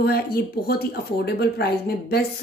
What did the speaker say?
है ये बहुत ही अफोर्डेबल प्राइस में बेस्ट।